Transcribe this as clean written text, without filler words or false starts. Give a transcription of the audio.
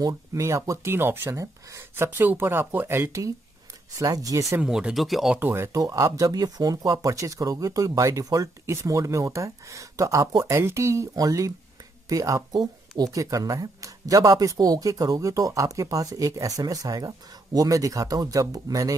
Mode में आपको तीन ऑप्शन है। सबसे ऊपर आपको LTE/GSM mode है जो कि ऑटो है। तो आप जब ये फोन को आप परचेज करोगे तो बाय डिफॉल्ट इस मोड में होता है, तो आपको LTE only पे आपको ओके करना है। जब आप इसको ओके करोगे तो आपके पास एक SMS आएगा, वो मैं दिखाता हूँ। जब मैंने